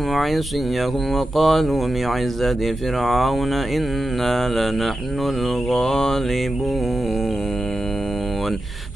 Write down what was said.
عصيهم وقالوا بعزة فرعون إنا لنحن الغالبون.